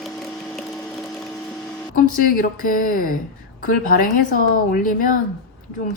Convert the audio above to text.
가끔씩 이렇게 글 발행해서 올리면 좀